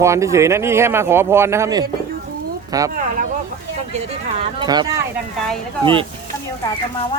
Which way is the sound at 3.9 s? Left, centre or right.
Right.